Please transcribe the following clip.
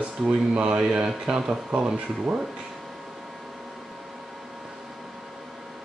Doing my count of column should work.